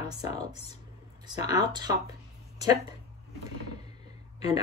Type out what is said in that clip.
ourselves. So our top tip and